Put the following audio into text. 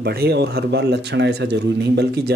बढ़े और हर बार लक्षण आए ऐसा जरूरी नहीं, बल्कि।